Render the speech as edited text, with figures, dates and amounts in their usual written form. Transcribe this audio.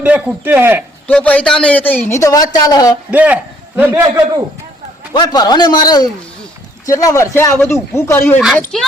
બે ખૂટતે હે. તો પછી તાને એ તો એની તો વાત ચાલે હે. બે લે બે ગટુ. ઓય પરો ને મારે કેટલા વર્ષે આ બધું ઊભું કર્યું હોય મેં.